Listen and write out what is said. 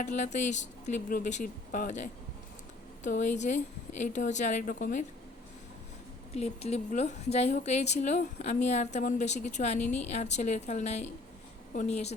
টেলাতে এই ক্লিপগুলো বেশি পাওয়া যায়। তো এই যে এইটা হচ্ছে আরেক রকমের ক্লিপগুলো। যাই হোক, এই ছিল। আমি আর তেমন বেশি কিছু আনিনি, আর ছেলের খেলনায় ও নিয়ে এসেছে।